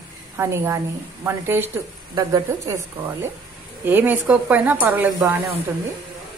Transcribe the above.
Honey కానీ మన taste తగ్గట్టు చేసుకోవాలి. ఏం వేసుకోకపోయినా పర్వాలేదు, బాగానే ఉంటుంది.